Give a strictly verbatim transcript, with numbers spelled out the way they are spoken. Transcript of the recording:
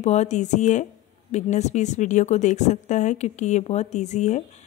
बहुत इजी है, बिगनर्स भी इस वीडियो को देख सकता है क्योंकि ये बहुत इजी है।